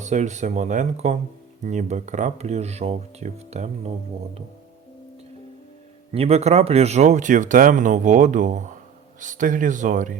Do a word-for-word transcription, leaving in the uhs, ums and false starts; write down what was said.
Василь Симоненко, "Ніби краплі жовті в темну воду". Ніби краплі жовті в темну воду, стиглі зорі.